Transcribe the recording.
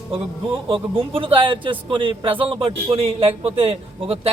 ఒక గుంపును తయారు చేసుకొని ప్రజలను పట్టుకొని లేకపోతే ఒక